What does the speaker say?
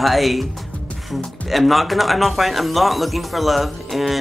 I am not looking for love, and